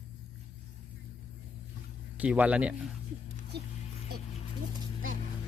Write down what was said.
กี่วันแล้วเนี่ย 11 28